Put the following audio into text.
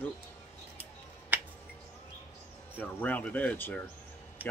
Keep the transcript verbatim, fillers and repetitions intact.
Got a rounded edge there.